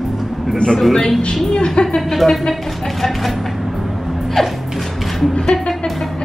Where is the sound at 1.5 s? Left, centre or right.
Left.